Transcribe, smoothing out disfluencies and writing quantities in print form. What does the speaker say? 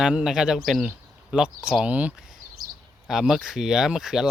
นั้นนะครับจะเป็นล็อกของ มะเขือ